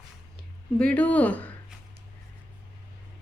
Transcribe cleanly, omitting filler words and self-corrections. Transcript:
ಬಿಡು.